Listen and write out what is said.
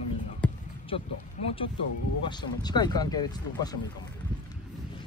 みんな。ちょっと、もうちょっと動かしても、近い関係で動かしてもいいかも。